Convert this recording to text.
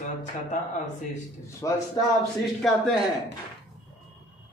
स्वच्छता अवशिष्ट। स्वच्छता अपशिष्ट कहते हैं।